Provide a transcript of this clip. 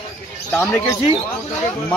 দাম রেখেছি।